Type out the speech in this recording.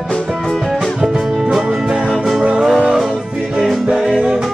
Going down the road feeling bad.